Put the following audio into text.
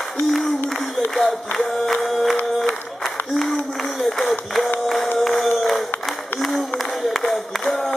E o Mergulho é campeão! E o Mergulho é campeão! E o Mergulho é campeão!